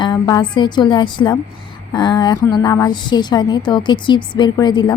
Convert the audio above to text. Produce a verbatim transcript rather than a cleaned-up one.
বাসে চলে আসলাম, এখনও নামাজ শেষ হয়নি, তো ওকে চিপস বের করে দিলাম।